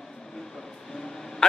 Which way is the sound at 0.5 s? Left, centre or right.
Centre.